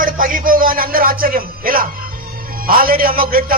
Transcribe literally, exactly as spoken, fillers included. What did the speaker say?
పగిలిపోగానే అందరూ ఆశ్చర్యం. ఎలా? ఆల్రెడీ అమ్మ బ్లడ్.